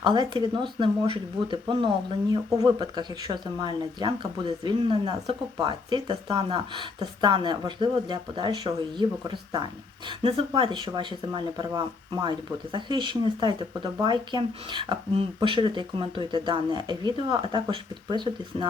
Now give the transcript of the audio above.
Але ці відносини можуть бути поновлені у випадках, якщо земельна ділянка буде звільнена з окупації та стане важливо для подальшого її використання. Не забувайте, що ваші земельні права мають бути захищені, ставте вподобайки, поширюйте і коментуйте дане відео, а також підписуйтесь на